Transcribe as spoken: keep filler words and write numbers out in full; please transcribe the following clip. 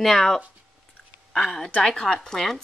Now, uh, dicot plants.